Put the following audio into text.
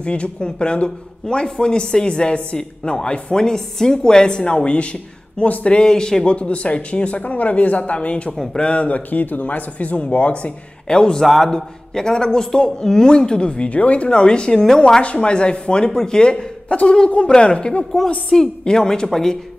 Vídeo comprando um iPhone 6S, não, iPhone 5S na Wish. Mostrei, chegou tudo certinho, só que eu não gravei exatamente eu comprando aqui e tudo mais, só fiz um unboxing, é usado e a galera gostou muito do vídeo. Eu entro na Wish e não acho mais iPhone porque tá todo mundo comprando. Fiquei, meu, como assim? E realmente eu paguei